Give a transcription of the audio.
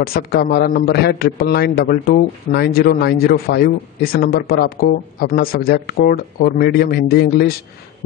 WhatsApp का हमारा number है 9992290905। इस नंबर पर आपको अपना सब्जेक्ट कोड और मीडियम हिंदी इंग्लिश।